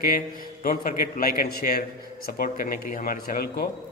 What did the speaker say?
Don't forget to like and share, support करने के लिए हमारे चैनल को।